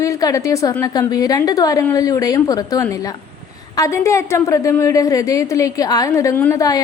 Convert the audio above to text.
കടത്തിയ സ്വർണ്ണക്കമ്പി രണ്ട് ദ്വാരങ്ങളിലൂടെയും പുറത്തു വന്നില്ല. അതിന്റെ അറ്റം പ്രതിമയുടെ ഹൃദയത്തിലേക്ക് ആഴ്ന്നിറങ്ങുന്നതായാണ്.